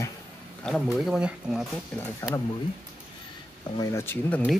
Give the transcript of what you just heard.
Khá là mới các bác nhé, dòng Atos này là khá là mới. Dòng này là 9 tầng lít.